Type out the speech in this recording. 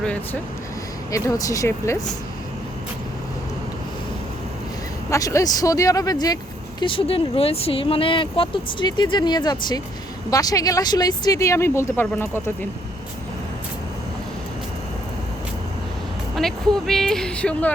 রয়েছে, এটা হচ্ছে সেই প্লেস। আসলে সৌদি আরবে যে কিছুদিন রয়েছি, মানে কত স্মৃতি যে নিয়ে যাচ্ছি, বাসায় গেলে আসলে এই স্মৃতি আমি বলতে পারবো না কতদিন। মানে খুবই সুন্দর।